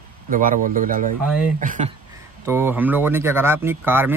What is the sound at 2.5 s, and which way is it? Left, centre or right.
Speech, centre.